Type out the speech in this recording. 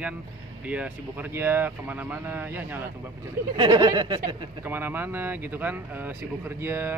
Kan dia sibuk kerja kemana-mana, ya nyala tuh Mbak pencet. Kemana-mana gitu kan, sibuk kerja.